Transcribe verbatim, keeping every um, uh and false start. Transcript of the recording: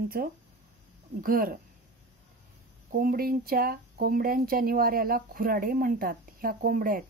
घर. कोंबडींच्या कोंबड्यांच्या निवाऱ्याला खुराडे म्हणतात. ह्या कोंबड्या आहेत.